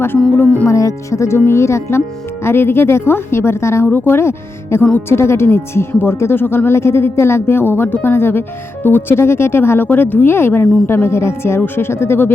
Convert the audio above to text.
বাসনগুলো মানে একসাথে জমিয়ে রাখলাম। আর এদিকে দেখো এবার তাড়াহুড়ো করে এখন উচ্ছেটা কেটে নিচ্ছি। বরকে তো সকালবেলা খেতে দিতে লাগবে, ও আবার দোকানে যাবে। তো উচ্ছেটাকে কেটে ভালো করে ধুয়ে এবারে নুনটা মেখে রাখছি। আর উচ্ছের সাথে দেবো।